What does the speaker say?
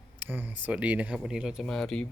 สวัสดีนะครับ วันนี้เราจะมารี